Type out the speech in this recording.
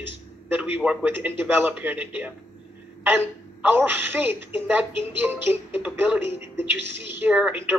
That we work with and develop here in India. And our faith in that Indian capability that you see here in terms